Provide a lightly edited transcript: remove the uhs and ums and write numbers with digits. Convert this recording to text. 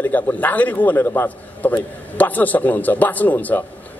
पालिकाको नागरिक हो भनेर तपाईँ बाँच्न सक्नुहुन्छ, बाँच्नुहुन्छ।